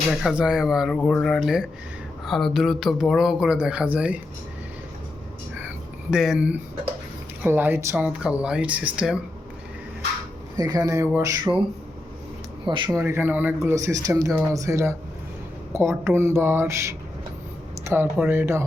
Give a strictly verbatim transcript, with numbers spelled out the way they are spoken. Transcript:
দেখা যায়, আবার ঘোরালে আরও দ্রুত বড় করে দেখা যায়। দেন লাইট, চমৎকার লাইট সিস্টেম। এখানে ওয়াশরুম, ওয়াশরুমের এখানে অনেকগুলো সিস্টেম দেওয়া আছে। এটা কটন বার, তারপরে এটা।